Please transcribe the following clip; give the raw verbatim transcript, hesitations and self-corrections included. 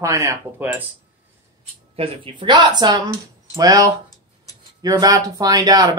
Pineapple Twist. Because if you forgot something, well, you're about to find out about.